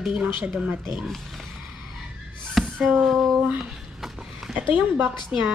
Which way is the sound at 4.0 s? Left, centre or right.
Centre.